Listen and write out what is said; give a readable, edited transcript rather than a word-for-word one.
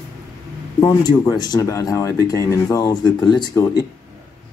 Respond to your question about how I became involved with political.